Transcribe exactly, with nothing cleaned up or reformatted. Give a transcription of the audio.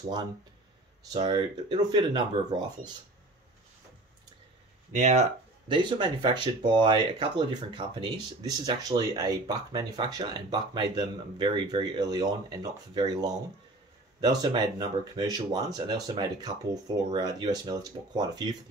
One. So it'll fit a number of rifles. Now, these were manufactured by a couple of different companies. This is actually a Buck manufacturer, and Buck made them very, very early on and not for very long. They also made a number of commercial ones, and they also made a couple for uh, the U S military, well, quite a few for the